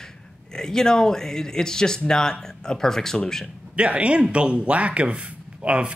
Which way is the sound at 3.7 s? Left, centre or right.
Right.